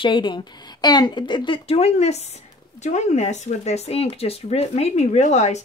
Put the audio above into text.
Shading. And doing this with this ink just made me realize